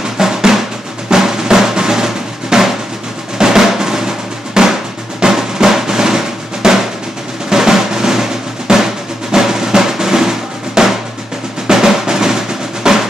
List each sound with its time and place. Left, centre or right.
0.2 s drum: centre